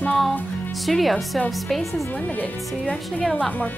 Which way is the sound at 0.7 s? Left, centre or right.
Centre.